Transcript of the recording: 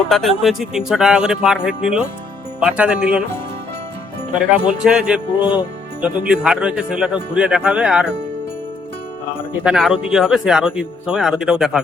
ওটাতে উঠেছি, 300 টাকা করে পার হেড নিল, বাচ্চাদের নিল না। এবার এরা বলছে যে পুরো যতগুলি ঘাট রয়েছে সেগুলো সব ঘুরিয়ে দেখাবে, আর এখানে আরতি যে হবে সেই আরতির সময় আরতিটাও দেখাবে।